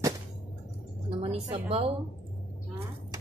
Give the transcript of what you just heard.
Naman ni sabaw. Ha?